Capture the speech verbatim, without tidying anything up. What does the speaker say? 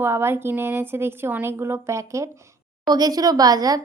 ও আবার কিনে এনেছে দেখছি অনেকগুলো প্যাকেট। ও গেছিলো বাজার।